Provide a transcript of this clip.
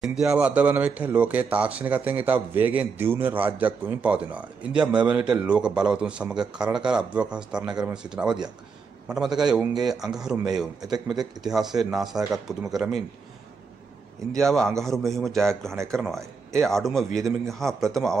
ඉන්දියාව අද වන විට ලෝකයේ තාක්ෂණික අතින් ඉතා වේගයෙන් දියුණු වෙන රාජ්‍යයක් වෙමින් පවතිනවා. ඉන්දියාව මේ වන විට ලෝක බලවතුන් සමග කරට කර අභ්‍යවකාශ තරණය කරමින් සිටින අවධියක්. මට මතකයි ඔවුන්ගේ අඟහරු මෙහෙයුම්. එතෙක් මෙතෙක් ඉතිහාසයේ නාසා එකත් පුදුම කරමින් ඉන්දියාව අඟහරු මෙහෙයුම ජයග්‍රහණය කරනවා. ඒ අඩුම වියදමකින් හා ප්‍රථම.